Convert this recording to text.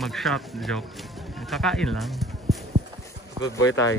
Mag-shop, joke. Kakain lang. Good boy tayo.